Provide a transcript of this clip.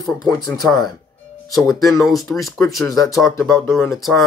Different points in time. So within those three scriptures that talked about during the time